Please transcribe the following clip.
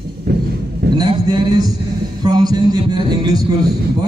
Next there is from St. Xavier English School.